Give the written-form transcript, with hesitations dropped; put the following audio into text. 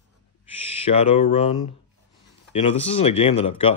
Shadowrun. You know, this isn't a game that I've got.